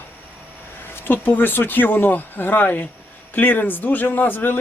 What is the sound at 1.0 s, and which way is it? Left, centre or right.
Speech, left.